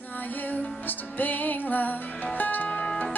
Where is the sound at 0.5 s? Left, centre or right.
Left.